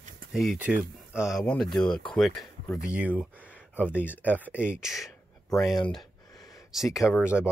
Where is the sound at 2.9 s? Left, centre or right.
Right.